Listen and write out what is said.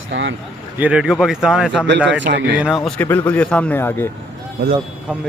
ये रेडियो पाकिस्तान है, सामने लाइट लगी हुई है ना, उसके बिल्कुल ये सामने आगे मतलब खम्बे।